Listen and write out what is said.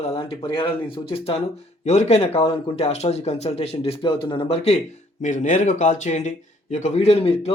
అలాంటి పరిహారాలు నేను సూచిస్తాను. ఎవరికైనా కావాలనుకుంటే astrology consultation display అవుతున్న నెంబర్కి మీరు నేరుగా కాల్ చేయండి. ఈ యొక్క వీడియోని మీరు.